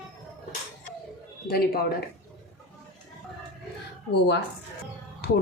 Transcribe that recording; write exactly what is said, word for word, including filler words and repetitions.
धने पावडर, ओवा.